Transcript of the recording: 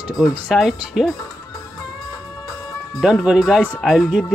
Website here. Don't worry guys, I will give